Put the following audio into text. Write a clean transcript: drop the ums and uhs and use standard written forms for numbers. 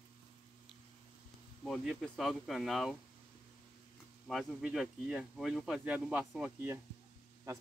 Bom dia, pessoal do canal. Mais um vídeo aqui. Hoje eu vou fazer a adubação aqui das